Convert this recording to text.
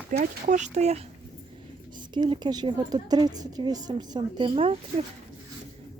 5 коштує. Скільки ж його тут? 38 сантиметрів.